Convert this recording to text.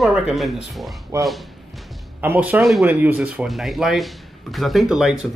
Do I recommend this for? Well, I most certainly wouldn't use this for a nightlight because I think the lights are